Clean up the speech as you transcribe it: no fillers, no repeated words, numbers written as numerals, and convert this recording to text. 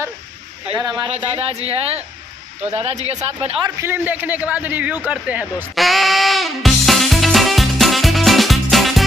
इधर हमारे दादाजी हैं, तो दादाजी के साथ और फिल्म देखने के बाद रिव्यू करते हैं दोस्तों।